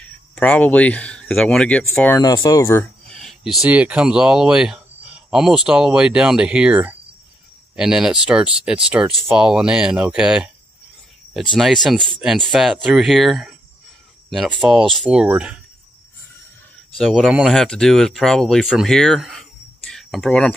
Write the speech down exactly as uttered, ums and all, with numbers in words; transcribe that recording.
Probably, 'cause I wanna get far enough over. You see it comes all the way, almost all the way down to here, and then it starts, it starts falling in, okay? It's nice and, and fat through here, then it falls forward. So what I'm gonna have to do is probably from here, I'm, what I'm